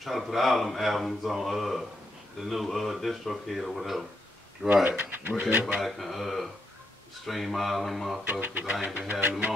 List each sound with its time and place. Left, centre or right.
0.0 s speech: centre
4.8 s speech: right
5.8 s speech: centre
8.3 s speech: right
8.8 s speech: right